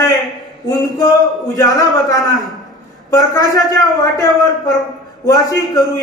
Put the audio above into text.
है, उनको उजाला बताना है. प्रकाशाच्या वाटेवर प्रवासी करू.